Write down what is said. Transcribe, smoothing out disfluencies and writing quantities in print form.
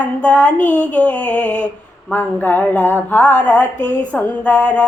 ನಂದನಿಗೆ ಮಂಗಳ ಭಾರತಿ ಸುಂದರ.